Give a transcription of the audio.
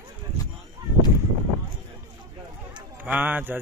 5000।